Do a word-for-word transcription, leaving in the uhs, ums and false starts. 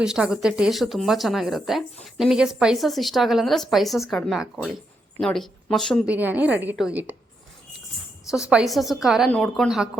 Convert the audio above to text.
ಇಷ್ಟ ಆಗುತ್ತೆ, ಟೇಸ್ಟು ತುಂಬ ಚೆನ್ನಾಗಿರುತ್ತೆ. ನಿಮಗೆ ಸ್ಪೈಸಸ್ ಇಷ್ಟ ಆಗಲ್ಲ ಅಂದರೆ ಸ್ಪೈಸಸ್ ಕಡಿಮೆ ಹಾಕ್ಕೊಳ್ಳಿ. ನೋಡಿ, mushroom biryani ready to eat. So spices, ಖಾರ ನೋಡ್ಕೊಂಡು ಹಾಕ್ಕೊಳ್ಳಿ.